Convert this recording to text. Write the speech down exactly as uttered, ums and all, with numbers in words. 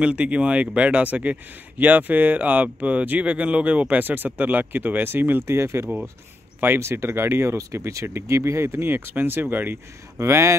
मिलती कि वहाँ एक बेड आ सके। या फिर आप जी वैगन लोगे, वो पैंसठ सत्तर लाख की तो वैसे ही मिलती है, फिर वो फाइव सीटर गाड़ी है और उसके पीछे डिग्गी भी है। इतनी एक्सपेंसिव गाड़ी, वैन।